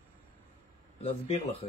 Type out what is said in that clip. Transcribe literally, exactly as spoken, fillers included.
להסביר לכם.